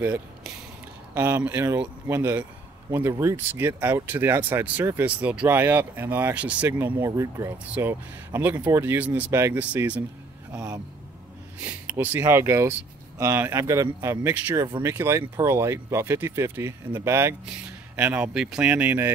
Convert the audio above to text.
It. And it'll, when the roots get out to the outside surface, they'll dry up and they'll actually signal more root growth. So I'm looking forward to using this bag this season. We'll see how it goes. I've got a mixture of vermiculite and perlite, about 50-50 in the bag, and I'll be planting